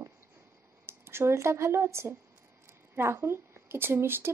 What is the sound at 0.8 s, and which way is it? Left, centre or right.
Speech, right.